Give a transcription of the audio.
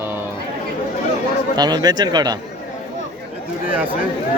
তার মধ্যে বেচেন কটা? দুটোই আছে।